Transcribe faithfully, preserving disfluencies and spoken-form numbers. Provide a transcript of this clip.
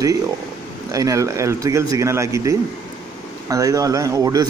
അതിനെ ഇലക്ട്രിക്കൽ സിഗ്നലാക്കിയിട്ട്, അതായത് അല്ല ഓഡിയോ.